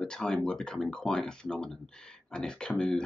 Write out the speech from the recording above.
The time were becoming quite a phenomenon, and if Camus